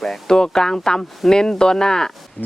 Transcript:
ตัวกลางต่ำเน้นตัวหน้า